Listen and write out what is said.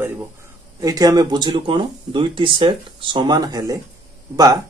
ଏଇଠି ଆମେ ବୁଝିଲୁ କଣ? ଦୁଇଟି ସେଟ୍ ସମାନ ହେଲେ ବା।